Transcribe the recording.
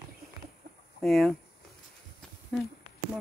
Yeah. More.